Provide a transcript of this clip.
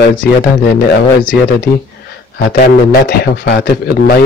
الزيادة، لأن الأوراق الزيادة دي هتعمل نتح فهتفقد مية.